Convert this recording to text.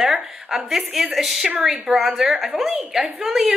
This is a shimmery bronzer. I've only